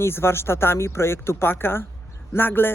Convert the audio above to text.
Z warsztatami projektu Paka, nagle